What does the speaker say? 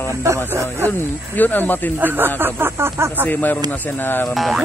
Nararamdaman sa yun ang matindi mga kabro. Kasi mayroon na siya nararamdaman.